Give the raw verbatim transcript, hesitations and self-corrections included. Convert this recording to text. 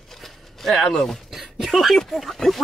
Yeah, I love them.